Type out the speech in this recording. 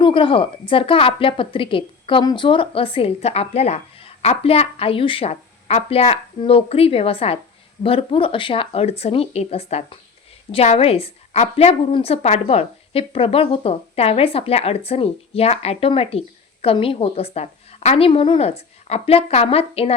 गुरुग्रह जर का आपल्या पत्रिकेत कमजोर असेल तर आपल्याला आपल्या आयुष्यात, आपल्या नोकरी व्यवसायात भरपूर अशा अडचणी येत असतात. ज्यावेळेस आपल्या गुरूंचं पाठबळ हे प्रबळ होतं, त्यावेळेस आपल्या अडचणी ह्या ॲटोमॅटिक कमी होत असतात आणि म्हणूनच आपल्या कामात येणारे.